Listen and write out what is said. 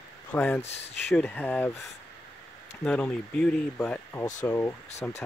Plants should have not only beauty, but also sometimes